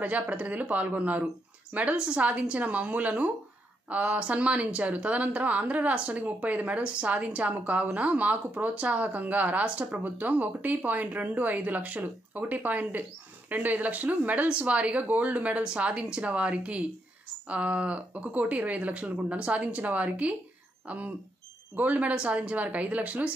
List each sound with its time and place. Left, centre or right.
0.0 s a woman's voice: right